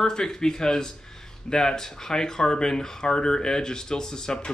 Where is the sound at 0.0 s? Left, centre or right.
Left.